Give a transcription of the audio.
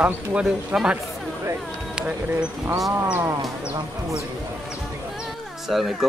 Lampu ada, selamat. Baik ada. Ah, ada lampu lagi. Assalamualaikum.